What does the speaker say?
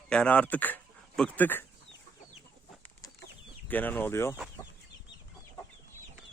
Yani artık bıktık. Gene ne oluyor?